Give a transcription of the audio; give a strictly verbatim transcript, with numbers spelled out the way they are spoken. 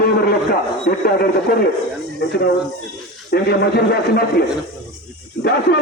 ಲೆಕ್ಕ ಎಟ್ಟು ಆಡಳಿತ ಕೊಡ್ಲಿ. ಹೆಚ್ಚು ನಾವು ಎಂಗ್ಲ ಮಜೂರು ಜಾಸ್ತಿ ಮಾಡ್ತೀವಿ, ಜಾಸ್ತಿ.